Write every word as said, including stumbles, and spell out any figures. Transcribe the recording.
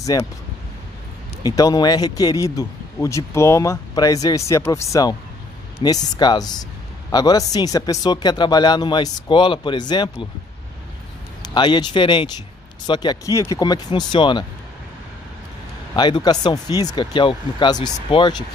Exemplo. Então não é requerido o diploma para exercer a profissão, nesses casos. Agora sim, se a pessoa quer trabalhar numa escola, por exemplo, aí é diferente. Só que aqui, que como é que funciona? A educação física, que é o, no caso o esporte.